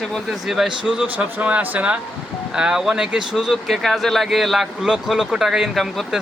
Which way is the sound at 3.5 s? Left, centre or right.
Centre.